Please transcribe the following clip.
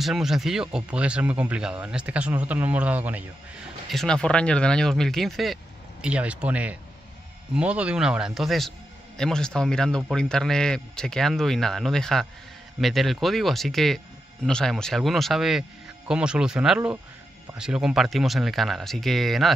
Ser muy sencillo o puede ser muy complicado. En este caso nosotros no hemos dado con ello. Es una Ford Ranger del año 2015 y ya veis, pone modo de una hora. Entonces hemos estado mirando por internet, chequeando y nada, no deja meter el código, así que no sabemos. Si alguno sabe cómo solucionarlo, así lo compartimos en el canal. Así que nada.